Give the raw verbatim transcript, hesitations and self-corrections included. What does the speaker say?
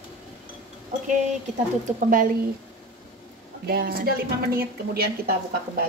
Oke, kita tutup kembali. Oke, ini sudah lima menit, kemudian kita buka kembali.